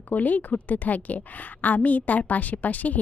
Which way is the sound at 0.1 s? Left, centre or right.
Left.